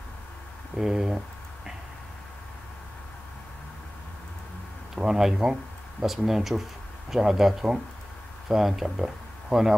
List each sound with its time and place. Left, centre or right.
0.7 s speech: centre
4.9 s speech: centre